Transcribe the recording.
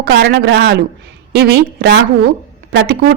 కారణ గ్రహాలు. ఇవి రాహువు ప్రతికూల.